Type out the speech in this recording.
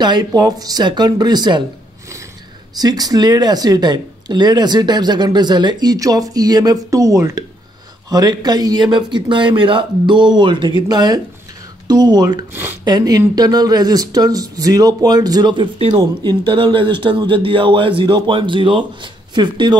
Type of secondary cell, 6 lead acid type secondary cell है, each of EMF 2 volt. हर एक का EMF कितना है मेरा? 2 वोल्ट है। कितना है? 2 volt. And internal resistance 0.015 ohm. Internal resistance मुझे दिया हुआ है 0.015।